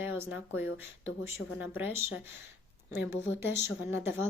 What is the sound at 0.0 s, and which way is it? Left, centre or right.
A woman's voice, centre.